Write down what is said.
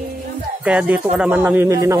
Kaya dito ka naman namimili ng